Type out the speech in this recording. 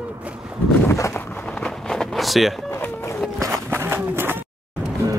See ya.